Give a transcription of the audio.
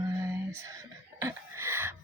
Guys.